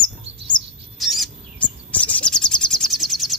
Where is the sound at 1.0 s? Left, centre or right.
Centre.